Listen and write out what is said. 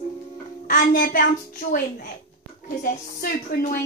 And they're bound to join me because they're super annoying.